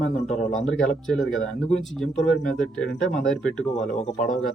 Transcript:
మంది ఉంటారు, వాళ్ళు అందరికీ హెల్ప్ చేయలేదు కదా. అందు గురించి ఇంప్రూవైజ్ మెథడ్ ఏంటంటే మన దగ్గర పెట్టుకోవాలి ఒక పడవ.